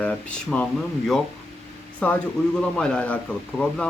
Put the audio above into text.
Pişmanlığım yok. Sadece uygulamayla alakalı problem.